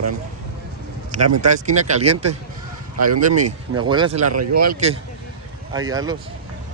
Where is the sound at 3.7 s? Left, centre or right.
Centre.